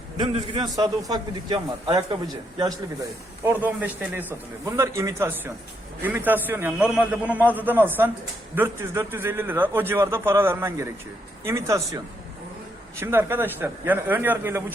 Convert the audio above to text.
Dümdüz gidiyorsun, sağda ufak bir dükkan var. Ayakkabıcı. Yaşlı bir dayı. Orada 15 TL'ye satılıyor. Bunlar imitasyon. İmitasyon yani normalde bunu mağazadan alsan 400-450 lira o civarda para vermen gerekiyor. İmitasyon. Şimdi arkadaşlar yani ön yargıyla bu